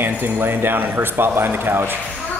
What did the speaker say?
Panting, laying down in her spot behind the couch.